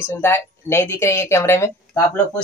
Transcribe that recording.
सुनता है नहीं दिख रही है कैमरे में, तो आप लोग।